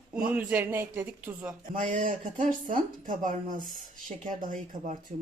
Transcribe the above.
Unun üzerine ekledik tuzu. Mayaya katarsan kabarmaz. Şeker daha iyi kabartıyor.